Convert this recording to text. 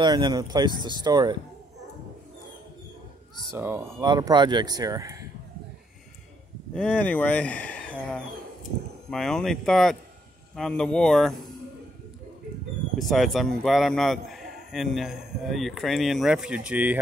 And then a place to store it. So a lot of projects here. Anyway, my only thought on the war, besides I'm glad I'm not in a Ukrainian refugee.